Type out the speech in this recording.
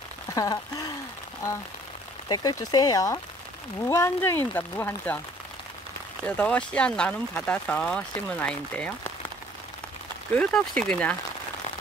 댓글 주세요. 무한정입니다. 무한정. 저도 씨앗 나눔 받아서 심은 아이인데요. 끝없이 그냥.